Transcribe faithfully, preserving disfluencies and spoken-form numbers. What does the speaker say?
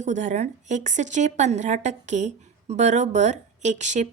उदाहरण, एक्सचे पंधरा टक्के बरोबर एकशे.